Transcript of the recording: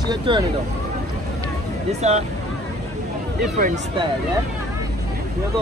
You turn it up. This a different style, yeah? You go.